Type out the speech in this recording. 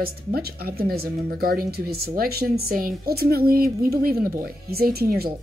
Much optimism in regarding to his selection, saying, "Ultimately, we believe in the boy. He's 18 years old.